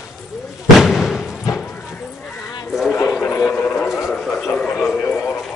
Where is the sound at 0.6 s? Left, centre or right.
Centre.